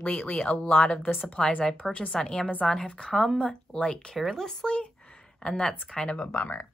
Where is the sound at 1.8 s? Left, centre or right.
Left.